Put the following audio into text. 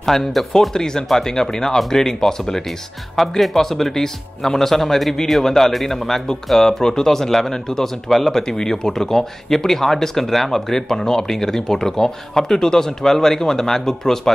And fourth reason பார்த்தீங்க அப்படின்னா upgrading possibilities. Upgrade possibilities நம்ம முன்ன சொன்ன மாதிரி வீடியோ வந்து ஆல்ரெடி நம்ம MacBook Pro 2011 and 2012 பற்றி வீடியோ போட்டிருக்கோம். எப்படி hard disk and RAM upgrade பண்ணணும் அப்படிங்கிறதையும் போட்டிருக்கோம். அப் டு 2012 வரைக்கும் அந்த MacBook Pros.